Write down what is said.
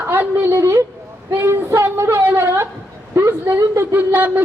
Anneleri ve insanları olarak bizlerin de dinlenmesi.